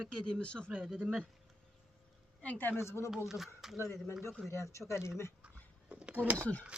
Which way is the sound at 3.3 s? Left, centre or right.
Centre.